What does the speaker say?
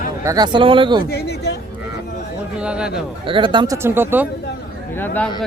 কাকা আসসালামু আলাইকুম। কাকা এটার দাম চাচ্ছেন কত? এটার দাম।